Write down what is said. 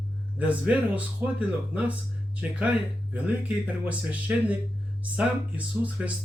де зверху сходинок нас чекає великий первосвященник, сам Ісус Христос.